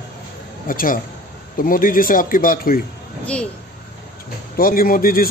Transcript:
अच्छा, तो मोदी जी से आपकी बात हुई? जी। तो आपकी मोदी जी।